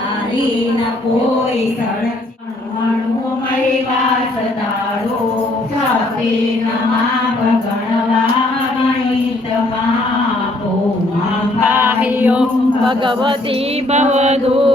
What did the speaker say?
ન કોઈ સણ અણુમય વાસ દાડો શક્તિ માપ ગણવા ગણિત માપો. પાહ્યો ભગવતી ભવદુ.